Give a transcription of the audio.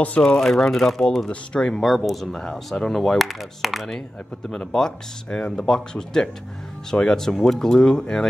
Also, I rounded up all of the stray marbles in the house. I don't know why we have so many. I put them in a box, and the box was dicked. So I got some wood glue, and I